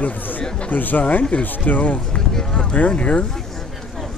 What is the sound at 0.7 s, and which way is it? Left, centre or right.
Speech, left.